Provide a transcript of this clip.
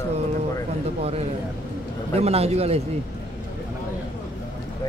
Solo kontemporer ya. Dia menang juga Leslie. Menang ya?